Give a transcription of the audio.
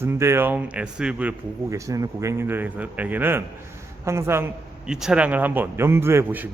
준대형 SUV를 보고 계시는 고객님들에게는 항상 이 차량을 한번 염두에 보시고.